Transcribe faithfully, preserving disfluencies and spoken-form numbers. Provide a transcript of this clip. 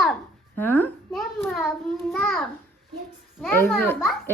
Ha? Ne mam? Ne Evet.